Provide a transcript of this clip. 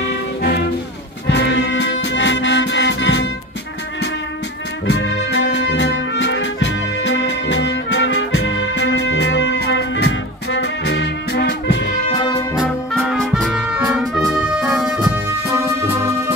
(no speech)